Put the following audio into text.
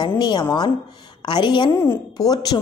நண்ணியமான் அரியன் போற்று.